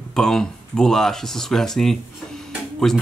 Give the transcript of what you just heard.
Pão, bolacha, essas coisas assim, coisa.